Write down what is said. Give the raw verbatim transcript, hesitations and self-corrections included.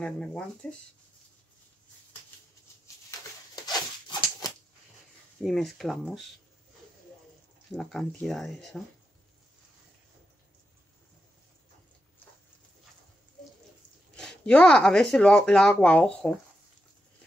Ponerme guantes y mezclamos la cantidad esa. Yo a veces lo, lo hago a ojo.